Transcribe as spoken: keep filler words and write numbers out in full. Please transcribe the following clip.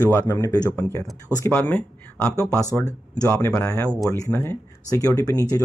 शुरुआत में हमने पेज ओपन किया था। उसके बाद में आपका पासवर्ड जो आपने बनाया है वो लिखना है। सिक्योरिटी पे नीचे जो।